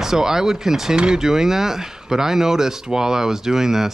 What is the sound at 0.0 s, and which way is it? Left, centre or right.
Speech, centre.